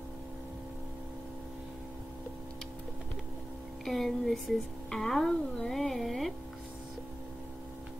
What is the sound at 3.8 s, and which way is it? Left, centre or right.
Music, centre.